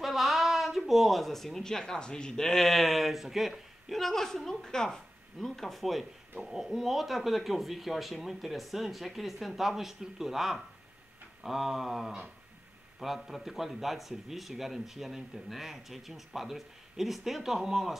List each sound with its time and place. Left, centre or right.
0.0 s a man's voice: centre